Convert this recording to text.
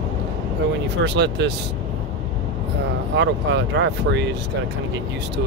But when you first let this autopilot drive for you, you just got to kind of get used to